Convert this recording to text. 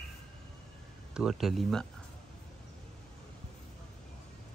Itu ada 5.